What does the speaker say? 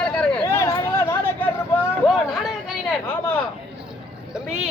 நாங்கெல்லாம் நாடகக்காரருப்பா. ஓ, நாடக கலைஞர். ஆமா. தம்பி.